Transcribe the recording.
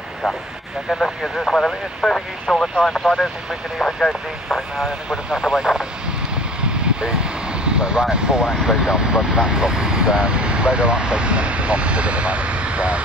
Yeah, again, looking at this weather, it's moving east all the time, so I don't think we can even go to the east of it now. I think we'll just have to wait for it. So Ryanair 41 X-ray Delta, roger that, copy. Radar aren't taking anything off at the moment.